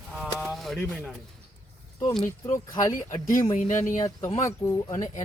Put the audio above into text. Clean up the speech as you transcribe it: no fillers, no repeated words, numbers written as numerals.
આ 2.5 મહિનાની. તો મિત્રો, ખાલી 2.5 મહિનાની આ તમાકુ અને.